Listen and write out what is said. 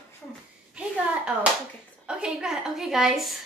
Hey guys. Oh, okay. Okay, guys.